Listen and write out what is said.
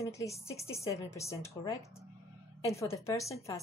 67% correct, and for the person